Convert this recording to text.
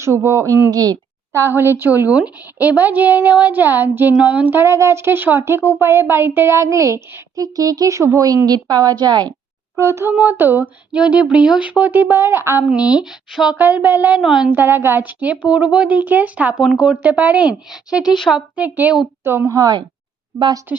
শুভ ইঙ্গিত। তাহলে চলুন এবার জেনে নেওয়া যাক যে নয়নতারা গাছকে সঠিক উপায়ে বাড়িতে রাখলে ঠিক কী কী শুভ ইঙ্গিত পাওয়া যায়। প্রথমত, যদি বৃহস্পতিবার আপনি সকালবেলা নয়নতারা গাছকে পূর্ব দিকে স্থাপন করতে পারেন, সেটি সবথেকে উত্তম হয়। বাস্তু।